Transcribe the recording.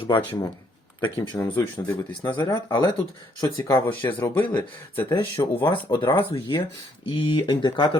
Бачимо, таким чином зручно дивитись на заряд, але тут, що цікаво, ще зробили, це те, що у вас одразу є і індикатор.